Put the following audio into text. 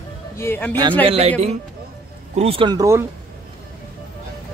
ये ambient lighting, cruise control.